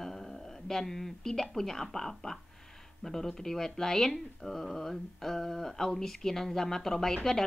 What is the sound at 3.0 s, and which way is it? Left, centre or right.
A woman's voice, centre.